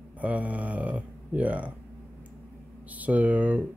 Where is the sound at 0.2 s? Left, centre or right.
Right.